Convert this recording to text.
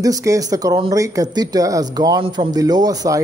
In this case, the coronary catheter has gone from the lower side.